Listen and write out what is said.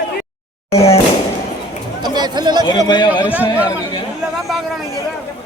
பொறுமையா வரிசையா இறங்குங்க.